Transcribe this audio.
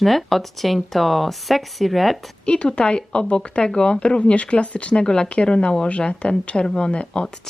Odcień to Sexy Red. I tutaj obok tego również klasycznego lakieru nałożę ten czerwony odcień.